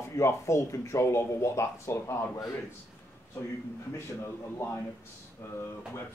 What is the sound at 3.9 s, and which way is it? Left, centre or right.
Speech, left.